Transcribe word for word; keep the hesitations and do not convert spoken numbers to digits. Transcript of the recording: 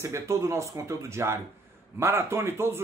Receber todo o nosso conteúdo diário. Maratone todos os